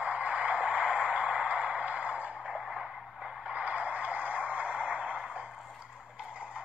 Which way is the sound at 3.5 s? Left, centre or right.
Right.